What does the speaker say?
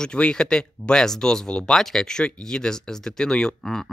Можуть виїхати без дозволу батька, якщо їде з дитиною.